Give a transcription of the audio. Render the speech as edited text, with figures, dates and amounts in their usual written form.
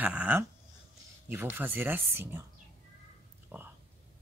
Tá? E vou fazer assim, ó. Ó.